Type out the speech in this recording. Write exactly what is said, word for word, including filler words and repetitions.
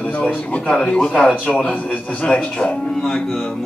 This next, what kind of what kind of tune is, is this next track? Like a.